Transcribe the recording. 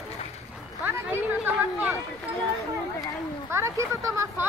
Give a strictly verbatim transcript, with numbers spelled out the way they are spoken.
Para aqui pra tomar foto. Para aqui pra tomar foto.